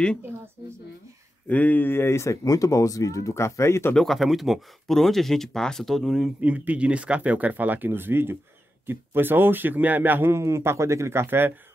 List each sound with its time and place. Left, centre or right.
1.5 s speech: centre; by 3.9 s left
3.9 s speech: centre
6.4 s a man's voice: centre